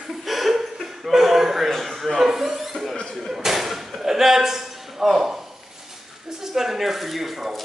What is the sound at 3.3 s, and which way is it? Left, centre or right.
Whip, centre.